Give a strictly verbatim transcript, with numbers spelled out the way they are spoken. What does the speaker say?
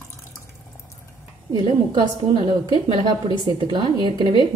இதில் முக்கால் ஸ்பூன் அளவுக்கு மிளகாய் பொடி சேர்த்துக்கலாம். ஏற்கனவே